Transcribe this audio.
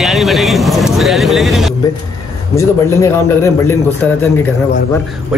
बिरयानी बनेगी, बिरयानी मिलेगी नहीं। मुझे तो बर्लिन के काम लग रहे हैं, बर्लिन घुसता रहता है इनके घर में बार बार।